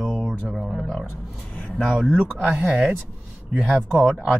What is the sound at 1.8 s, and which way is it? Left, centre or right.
Speech, centre.